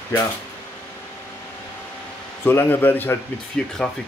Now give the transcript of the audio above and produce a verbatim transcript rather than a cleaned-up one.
Ja. Solange werde ich halt mit vier Grafik